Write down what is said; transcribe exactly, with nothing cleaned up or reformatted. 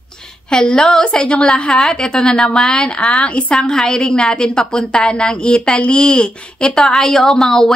Hello sa inyong lahat! Ito na naman ang isang hiring natin papunta ng Italy. Ito ay yung mga